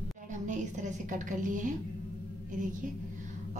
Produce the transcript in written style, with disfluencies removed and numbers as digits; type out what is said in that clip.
Bread हमने इस तरह से कट कर लिए हैं, ये देखिए।